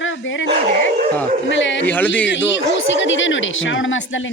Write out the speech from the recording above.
ಬೇರೆನೇ ಇದೆ. ಆಮೇಲೆ ಈ ಹಳದಿ ಈಗ ಹೂ ಸಿಗೋದಿದೆ ನೋಡಿ, ಶ್ರಾವಣ ಮಾಸದಲ್ಲಿ.